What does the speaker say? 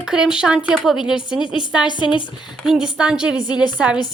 Krem şanti yapabilirsiniz. İsterseniz Hindistan ceviziyle servis.